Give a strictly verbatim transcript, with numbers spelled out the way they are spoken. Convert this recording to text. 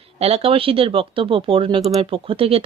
এলাকাবাসীদের বক্তব্য, পৌর নিগমের পক্ষ থেকে।